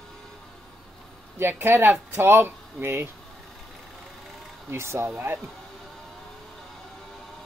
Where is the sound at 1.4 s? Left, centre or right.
Right.